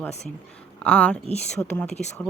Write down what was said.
আর ঈশ্বর তোমাদেরকে সর্ব।